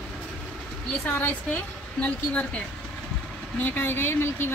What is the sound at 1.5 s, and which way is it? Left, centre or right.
Speech, centre.